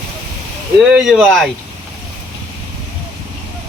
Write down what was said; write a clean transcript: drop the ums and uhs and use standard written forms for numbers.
এই যে ভাই।